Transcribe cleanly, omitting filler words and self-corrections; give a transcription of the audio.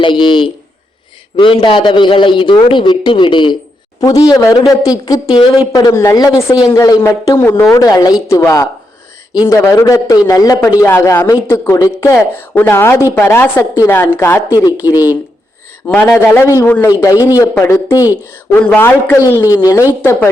பிள்ளையே, வேண்டாதவைகளை இதோடு விட்டுவிடு. புதிய வருடத்திற்கு தேவைப்படும் நல்ல விஷயங்களை மட்டும் உன்னோடு அழைத்து வா. இந்த வருடத்தை நல்லபடியாக அமைத்துக் கொடுக்க உன் ஆதி பராசக்தி நான் காத்திருக்கிறேன். மனதளவில் உன்னை தைரியப்படுத்தி உன் வாழ்க்கையில் நீ நினைத்தபடி.